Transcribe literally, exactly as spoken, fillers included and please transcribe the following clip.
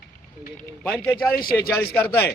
पंचेचाळीस शेहेचाळीस करताय.